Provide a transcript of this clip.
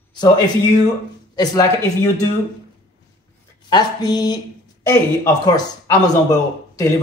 So it's like if you do FBA, of course, Amazon will deliver.